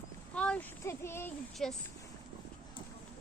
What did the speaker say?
Ha, şu tepeye gideceğiz.